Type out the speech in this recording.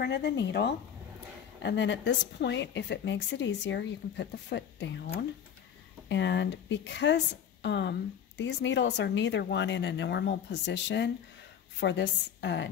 Front of the needle. And then at this point, if it makes it easier, you can put the foot down. And because these needles are neither one in a normal position for this